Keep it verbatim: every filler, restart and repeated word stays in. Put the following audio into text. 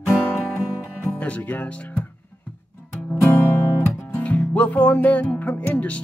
As a guest. Well, four men from industry.